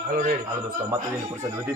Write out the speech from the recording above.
હાલો ready. હાલો દોસ્તો, માતાજીની પ્રસાદ વધી.